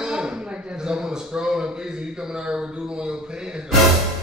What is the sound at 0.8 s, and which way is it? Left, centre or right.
A man's voice, centre.